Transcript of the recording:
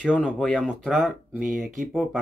Os voy a mostrar mi equipo.